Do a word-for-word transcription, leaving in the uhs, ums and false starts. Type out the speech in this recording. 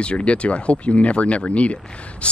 Easier to get to. I hope you never, never need it.